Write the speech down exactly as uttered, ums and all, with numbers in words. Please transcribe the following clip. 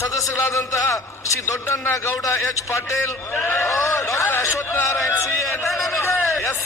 ಸದಸ್ಯರಾದಂತಹ Shri Doddanna Gowda H Patil, doctor Ashwath Narayan C N S.